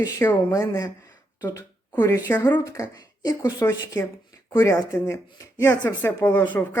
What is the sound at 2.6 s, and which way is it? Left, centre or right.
Speech, left.